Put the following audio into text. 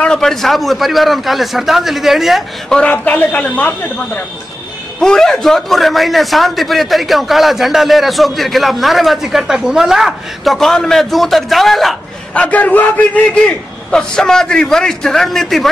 पड़ी साहब हुए परिवार ने काले श्रद्धांजलि देनी है और आप काले काले मार्केट बंद रखो। पूरे जोधपुर रे महीने शांति प्रिय तरीके काला झंडा ले अशोक जी के खिलाफ नारेबाजी करता घूमाला तो कौन में जू तक जावेला। अगर हुआ भी नहीं की तो समाज री वरिष्ठ रणनीति।